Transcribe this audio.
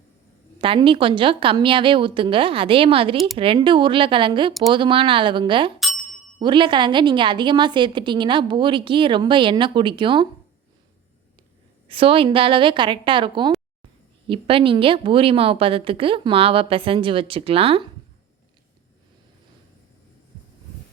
தண்ணி கொஞ்சம் கம்மியாகவே ஊற்றுங்க. அதே மாதிரி 2 உருளைக்கிழங்கு போதுமான அளவுங்க. உருளைக்கிழங்கை நீங்கள் அதிகமாக சேர்த்துட்டிங்கன்னா பூரிக்கு ரொம்ப எண்ணெய் குடிக்கும். ஸோ இந்த அளவே கரெக்டாக இருக்கும். இப்போ நீங்கள் பூரி மாவு பதத்துக்கு மாவை பிசைஞ்சு வச்சுக்கலாம்.